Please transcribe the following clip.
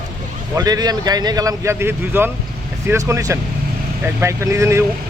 Already আমি গাড়ি নিয়ে গেলাম, গিয়া দেখি দুইজন সিরিয়াস কন্ডিশন। এক বাইকটা নিজে নিজে।